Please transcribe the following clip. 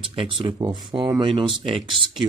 X to the power 4 minus x cubed.